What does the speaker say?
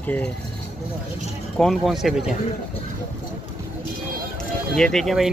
कि कौन कौन से बिके हैं। ये देखें भाई।